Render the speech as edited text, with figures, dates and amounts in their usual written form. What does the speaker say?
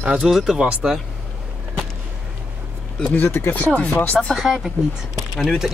En zo zit het vast, hè. Dus nu zit ik effectief vast. Dat begrijp ik niet. En nu weet ik